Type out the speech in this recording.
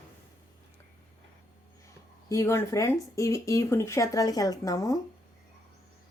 ఇదిగోండి ఫ్రెండ్స్, ఇవి ఈ పుణ్యక్షేత్రాలకు వెళ్తున్నాము.